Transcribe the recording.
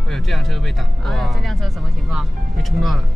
哎呦，这辆车被挡，哎呦，这辆车什么情况？被冲撞了。